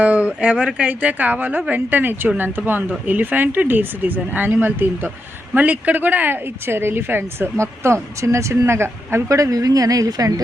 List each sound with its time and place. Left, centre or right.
0.0 s speech: centre; by 10.4 s right